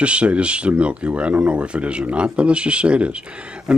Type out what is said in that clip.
Just say this is the Milky Way. I don't know if it is or not, but let's just say it is. And